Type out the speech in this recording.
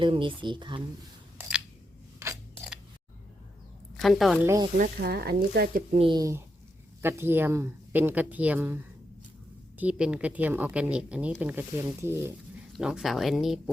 เริ่มมีสีคล้ำ ขั้นตอนแรกนะคะ อันนี้ก็จะมี กระเทียมเป็นกระเทียม ที่เป็นกระเทียมออร์แกนิก อันนี้เป็นกระเทียมที่น้องสาวแอนนี่ปลูก